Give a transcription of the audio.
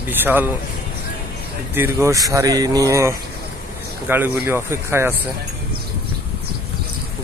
বিশাল দীর্ঘ সারি নিয়ে গাড়িগুলি অপেক্ষায় আছে।